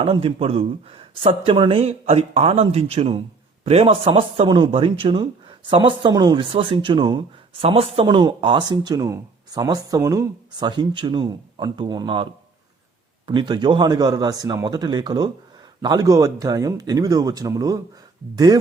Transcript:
ఆనందింపదు, సత్యముననే అది ఆనందించును. ప్రేమ సమస్తమును భరించును, సమస్తమును విశ్వసించును, సమస్తమును ఆశించును, సమస్తమును సహించును అంటూ ఉన్నారు. పునీత యోహాను గారు రాసిన మొదటి లేఖలో 4వ అధ్యాయం 8వ వచనములో.